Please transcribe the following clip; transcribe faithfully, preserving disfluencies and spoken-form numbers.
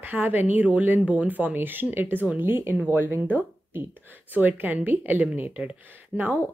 Have any role in bone formation. It is only involving the teeth, so it can be eliminated. Now